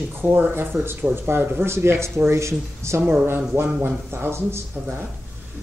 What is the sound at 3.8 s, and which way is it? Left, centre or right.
Speech, right.